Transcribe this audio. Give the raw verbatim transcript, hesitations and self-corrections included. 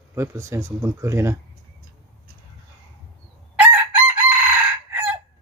ร้อยเปอร์เซ็นต์สมบูรณ์คือเลยนะ。